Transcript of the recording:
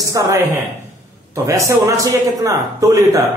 कर रहे हैं तो वैसे होना चाहिए कितना, 2 लीटर।